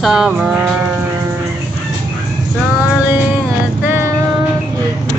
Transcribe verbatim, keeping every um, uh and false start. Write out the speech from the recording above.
Summer, darling, I tell you.